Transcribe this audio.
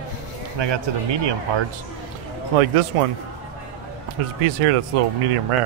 And I got to the medium parts. Like this one, there's a piece here that's a little medium rare.